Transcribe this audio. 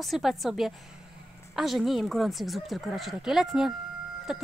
Posypać sobie, a że nie jem gorących zup, tylko raczej takie letnie, to.